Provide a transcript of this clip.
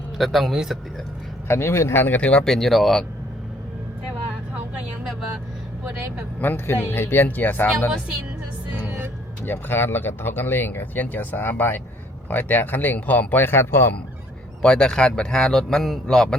แต่ต้องมีสติคันมีพื้นฐานก็ถือว่าเป็นอยู่ดอก แต่ว่าเขาก็ยังแบบว่าบ่ได้แบบ มันขึ้นให้เปลี่ยนเกียร์สาม ยัง แล้ว บ่ซินซื่อ เหยียบคลัตช์แล้วก็เท้าคันเร่งก็เปลี่ยนเกียร์สามบายคอยแตะคันเร่งพร้อมปล่อยคลัตช์พร้อม ปล่อยแต่คลัตช์บัดหารถมันรอบมัน